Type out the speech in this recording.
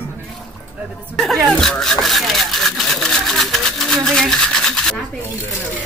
Yeah.